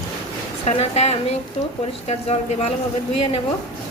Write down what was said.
ছানাটা আমি একটু পরিষ্কার জল দিয়ে ভালোভাবে ধুয়ে নেব।